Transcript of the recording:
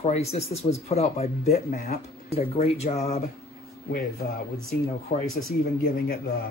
Crisis. This was put out by Bitmap. Did a great job with Xenocrisis, even giving it the